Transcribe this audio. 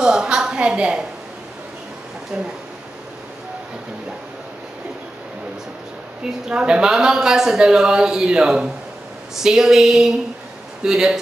Hot-headed. Ito na. Ito nila. Fifth round. Namamangka sa dalawang ilog. Sailing to the